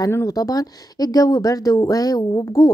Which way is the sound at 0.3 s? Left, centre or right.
Left.